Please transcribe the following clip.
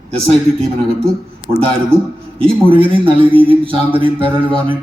SIT ടീമിനകത്ത് ഉണ്ടായിരുന്നു. ഈ മുരുകനെയും നളിനിയും ശാന്തനെയും പേരഴിവാനെയും.